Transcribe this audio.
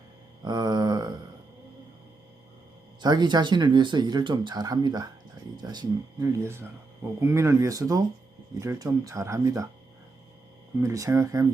자기 자신을 위해서 일을 좀 잘합니다. 자기 자신을 위해서, 뭐 국민을 위해서도 일을 좀 잘합니다. 국민을 생각하면.